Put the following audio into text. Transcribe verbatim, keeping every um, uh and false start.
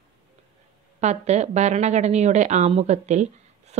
പത്ത്. ഭരണഘടനയുടെ ആമുഖത്തിൽ.